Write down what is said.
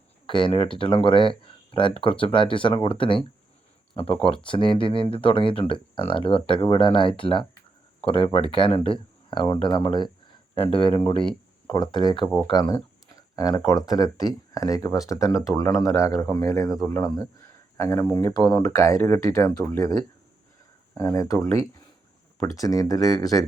കേന് കെട്ടിട്ടെല്ലാം കുറച്ച് പ്രാക്ടീസെല്ലാം കൊടുത്തിന്. അപ്പോൾ കുറച്ച് നീന്തി നീന്തി തുടങ്ങിയിട്ടുണ്ട്. എന്നാലും ഒറ്റയ്ക്ക് വിടാനായിട്ടില്ല, കുറേ പഠിക്കാനുണ്ട്. അതുകൊണ്ട് നമ്മൾ രണ്ടുപേരും കൂടി കുളത്തിലേക്ക് പോക്കാന്ന്. അങ്ങനെ കുളത്തിലെത്തി. എനിക്ക് ഫസ്റ്റ് തന്നെ തുള്ളണം എന്നൊരാഗ്രഹം, മേലെ നിന്ന് തുള്ളണമെന്ന്. അങ്ങനെ മുങ്ങിപ്പോകുന്നതുകൊണ്ട് കയറ് കെട്ടിയിട്ടാണ് തുള്ളിയത്. അങ്ങനെ തുള്ളി പിടിച്ച് നീന്തൽ. ശരി.